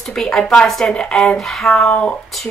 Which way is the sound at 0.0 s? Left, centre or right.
Centre.